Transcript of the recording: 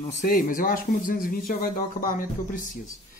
Não sei, mas eu acho que uma 220 já vai dar o acabamento que eu preciso.